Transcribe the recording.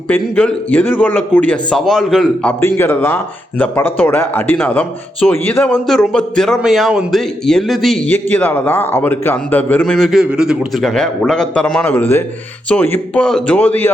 பெண்கள் எதிர்கொள்ளக்கூடிய சவால்கள் அப்படிங்கிறது தான் இந்த படத்தோட அடிநாதம். ஸோ இதை வந்து ரொம்ப திறமையாக வந்து எழுதி இயக்கியதால தான் அவருக்கு அந்த பெருமைமிகு விருது கொடுத்துருக்காங்க, உலகத்தரமான விருது. ஸோ இப்போ ஜோதி.